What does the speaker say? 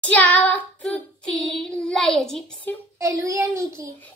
Ciao a tutti, lei è Gypsy e lui è Miki.